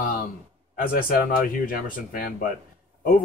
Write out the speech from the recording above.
As I said, I'm not a huge Emerson fan, but